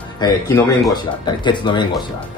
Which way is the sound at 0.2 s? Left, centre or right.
Centre.